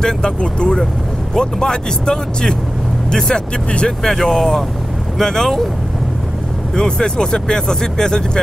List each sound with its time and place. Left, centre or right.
0.0 s speech: left
4.1 s speech: centre
6.7 s speech: centre